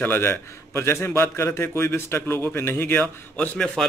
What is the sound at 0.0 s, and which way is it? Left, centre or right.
A man's voice, left.